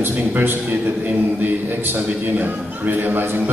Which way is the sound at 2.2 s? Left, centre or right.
Right.